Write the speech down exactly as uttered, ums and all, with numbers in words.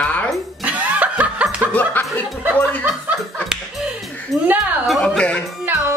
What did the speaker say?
Like, what are you No. Okay. No.